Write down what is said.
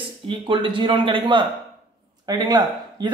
Equal to 0ன்னு கிடைக்குமா? ரைட்டுங்களா? இதை.